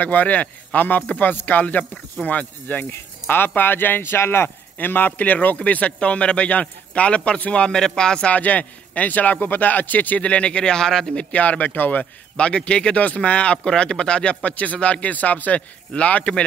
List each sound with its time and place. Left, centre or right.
0.0 s speech: left
2.9 s speech: left
4.7 s a man's voice: left
7.6 s speech: centre
8.3 s speech: left; by 11.2 s centre
11.3 s speech: left
12.0 s a man's voice: left